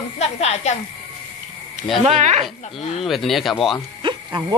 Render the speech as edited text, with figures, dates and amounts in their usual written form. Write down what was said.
ស្នាក់ថាអញ្ចឹង មានវេទនាកាបក។ អា។